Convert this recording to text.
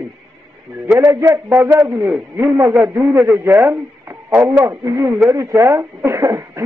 Gelecek pazar günü Yılmaz'a düğün edeceğim. Allah izin verirse.